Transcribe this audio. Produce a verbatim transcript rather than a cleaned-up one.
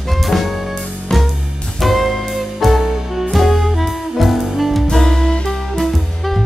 (no speech)